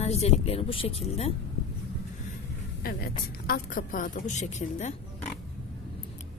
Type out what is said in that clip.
Delikleri bu şekilde. Evet, alt kapağı da bu şekilde.